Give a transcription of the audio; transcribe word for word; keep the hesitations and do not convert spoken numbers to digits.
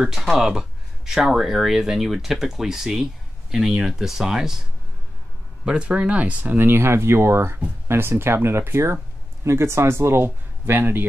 Tub shower area than you would typically see in a unit this size, but it's very nice. And then you have your medicine cabinet up here and a good sized little vanity.